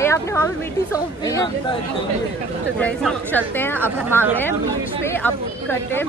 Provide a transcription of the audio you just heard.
आपने वहाँ पे मीठी सौंफ दी है। तो गाइस अब चलते हैं, अब हम आ गए हैं बीच पे, अब करते हैं।